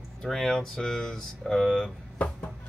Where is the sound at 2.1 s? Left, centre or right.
Centre.